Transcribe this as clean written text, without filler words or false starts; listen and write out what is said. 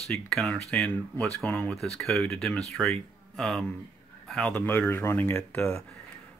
So you can kind of understand what's going on with this code to demonstrate how the motor is running at